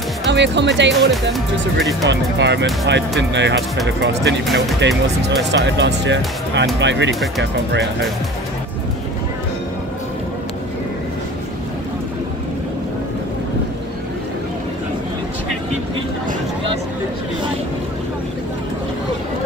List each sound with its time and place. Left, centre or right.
0.3 s speech: right
1.1 s speech: centre
2.0 s speech: right